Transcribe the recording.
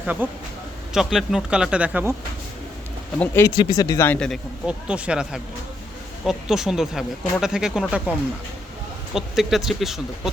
দেখাবো, chocolate note কালারটা দেখাবো। এবং এই থ্রি পিসের ডিজাইনটা দেখুন কত সেরা থাকবে, কত সুন্দর থাকবে, কোনোটা থেকে কোনোটা কম না। প্রত্যেকটা থ্রি পিস সুন্দর।